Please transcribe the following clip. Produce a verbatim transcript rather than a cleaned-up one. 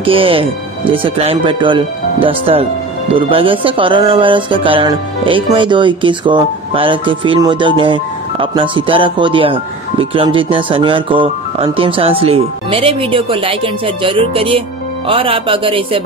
किए हैं, जैसे क्राइम पेट्रोल, दस्तक। दुर्भाग्य से कोरोना वायरस के कारण एक मई दो हज़ार इक्कीस को भारत के फिल्म उद्योग ने अपना सितारा खो दिया। विक्रमजीत ने शनिवार को अंतिम सांस ली। मेरे वीडियो को like and share जरूर करिए और आप अगर इसे।